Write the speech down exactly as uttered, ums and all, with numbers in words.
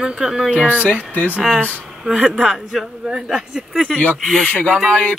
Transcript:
Nunca, não Tenho ia... É, certeza disso. Verdade, ó, verdade. Ia, ia chegar na